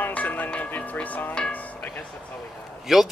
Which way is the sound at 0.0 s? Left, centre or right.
Left.